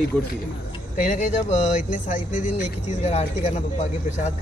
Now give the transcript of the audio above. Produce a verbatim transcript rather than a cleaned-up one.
Good feeling. कहीं ना कहीं जब इतने इतने दिन एक ही चीज़ अगर आरती करना, पप्पा की प्रसाद।